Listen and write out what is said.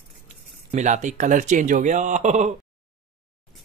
मिलाते ही colour change हो गया।